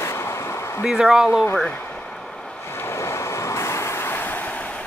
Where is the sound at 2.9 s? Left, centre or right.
Left.